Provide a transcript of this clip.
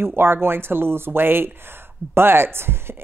You are going to lose weight, but